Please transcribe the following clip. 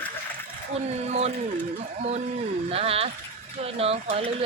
คุณมนมนนะคะ ช่วยน้องขอให้รวย